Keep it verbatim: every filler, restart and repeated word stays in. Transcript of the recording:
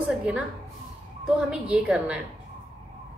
सके ना तो हमें ये करना है।